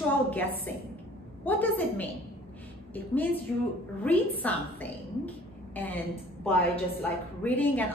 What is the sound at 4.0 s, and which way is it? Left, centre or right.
A woman's voice, centre.